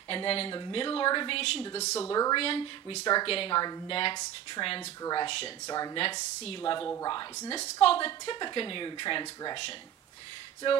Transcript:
And then in the Middle Ordovician to the Silurian, we start getting our next transgression, so our next sea level rise. And this is called the Tippecanoe transgression. So